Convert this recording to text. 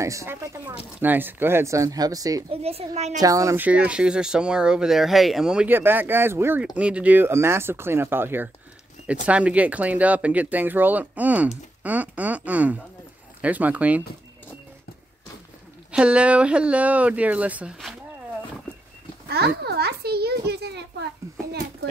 Nice. I put them on. Nice. Go ahead, son. Have a seat. And this is my nice Talon, I'm sure your shoes are somewhere over there. Hey, and when we get back, guys, we need to do a massive cleanup out here. It's time to get cleaned up and get things rolling. There's my queen. Hello, hello, dear Lissa. Hello. Oh, I see you using it for a necklace.